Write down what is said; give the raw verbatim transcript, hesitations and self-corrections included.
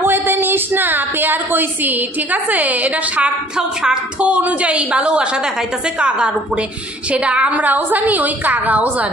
বইতে নিস না, পেয়ার কইছি, ঠিক আছে? এটা স্বার্থ স্বার্থ অনুযায়ী ভালোবাসা দেখাইতেছে কাগার উপরে, সেটা আমরাও জানি, ওই কাগাও জানি।